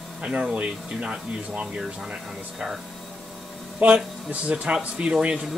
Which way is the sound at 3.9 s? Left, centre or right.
Right.